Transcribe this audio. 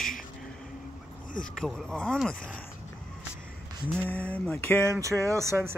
What is going on with that? And then my chemtrail sunset.